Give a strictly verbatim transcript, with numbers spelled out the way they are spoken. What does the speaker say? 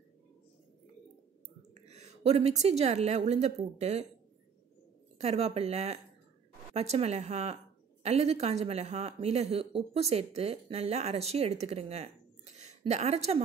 ஒரு மிக்சி ஜாரில் உளுந்தை போட்டு கருவேப்பில்லை, பச்சை மிளகா அல்லது காஞ்ச மிளகா, மிளகு, உப்பு சேர்த்து நல்லா அரைச்சி எடுத்துக்கிறோங்க. இந்த அரைச்ச